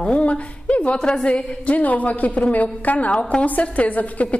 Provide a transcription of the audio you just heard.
Uma e vou trazer de novo aqui para o meu canal, com certeza, porque o